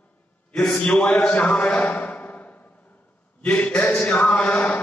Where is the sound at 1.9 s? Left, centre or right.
Left.